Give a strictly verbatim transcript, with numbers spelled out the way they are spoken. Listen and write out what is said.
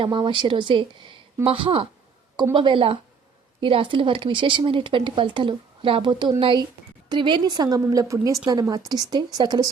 అమావాస్య రోజే మహా కుంభవేళ ఈ రాశుల వారికి విశేషమైనటువంటి ఫలితాలు రాబోతున్నాయి. త్రివేణి సంగమంలో పుణ్యస్నానం ఆచరిస్తే సకల.